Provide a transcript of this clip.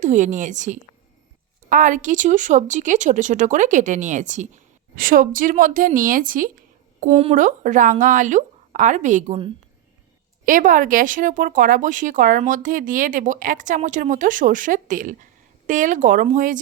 ধুয়ে নিয়েছি। আর কিছু সবজিকে ছোট ছোট করে কেটে নিয়েছি। সবজির মধ্যে নিয়েছি কুমড়ো, রাঙা আলু আর বেগুন। এবার গ্যাসের ওপর কড়া বসিয়ে কড়ার মধ্যে দিয়ে দেব 1 চামচের মতো সর্ষের তেল। তেল গরম হয়ে।